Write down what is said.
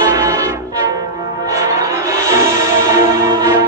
(no speech)